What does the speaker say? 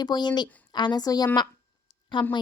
పోయింది అనసూయమ్మ. అమ్మ.